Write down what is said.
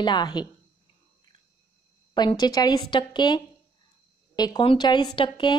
आहे? 45%, 39%.